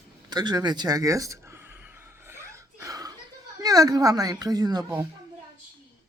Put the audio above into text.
Także wiecie, jak jest. Nie nagrywam na imprezie, no bo.